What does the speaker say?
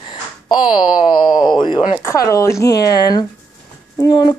Oh, you want to cuddle again? You want to